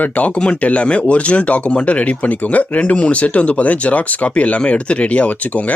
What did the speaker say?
Document எல்லாமே original டாக்குமெண்ட்டை ready பண்ணிக்கோங்க. 2-3 செட் வந்து பார்த்தீங்கன்னா ஜெராக்ஸ் காப்பி எல்லாமே எடுத்து ரெடியாக வச்சுக்கோங்க.